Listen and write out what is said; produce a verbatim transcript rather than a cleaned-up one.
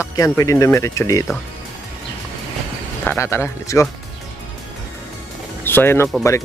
Sasakyan, pwedeng dumiretso dito. Tara, tara, let's go. So ayan no, pabalik.